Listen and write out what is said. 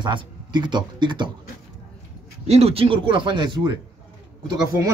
Sasa TikTok, TikTok. Hii ndio ujinga ulikuwa unafanya shule. Kutoka form 1.